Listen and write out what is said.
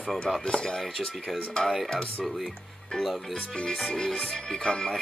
About this guy just because I absolutely love this piece. It has become my